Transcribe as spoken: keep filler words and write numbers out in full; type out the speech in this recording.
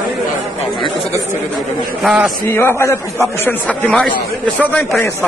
Calma, eu sou da assessoria do governador. Ah, sim, vai, vai, tá puxando saco demais. Eu sou da imprensa.